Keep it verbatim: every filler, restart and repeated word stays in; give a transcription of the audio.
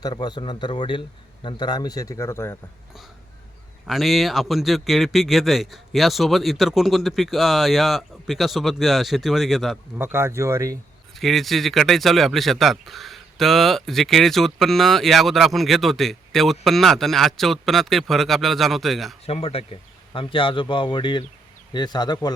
पासून नंतर वडील, नंतर आम्ही शेती करत आहे आता. आणि आपण जे केळी पीक घेत आहे, यासोबत इतर कोणकोणते पीक अ, या पिकासोबत अ, शेतीमध्ये घेतात? मका, ज्वारी. केळीची जी कटाई चालू आहे आपल्या शेतात, तर जे केळीचे उत्पन्न या अगोदर आपण घेत होते त्या उत्पन्नात आणि आजच्या उत्पन्नात काही फरक आपल्याला जाणवतोय का? शंभर टक्के. आमचे आजोबा, वडील हे साधं खोल.